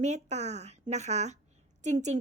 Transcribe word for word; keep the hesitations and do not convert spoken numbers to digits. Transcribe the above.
เมตตานะคะ จริงๆ